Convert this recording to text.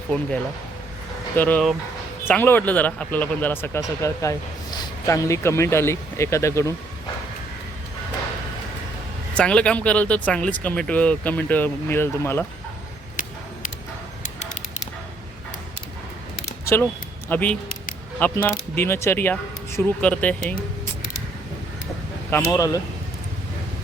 Phone घ्यायला. तर चांगलं वाटलं जरा आपल्याला पण जरा सकाळ सकाळ काय चांगली कमेंट आली एखाद्याकडून. चांगलं काम कराल तर चांगलीच कमेंट कमेंट मिळेल तुम्हाला. चलो, अभी अपना दिनचर्या शुरू करते हैं. कामावर आलो.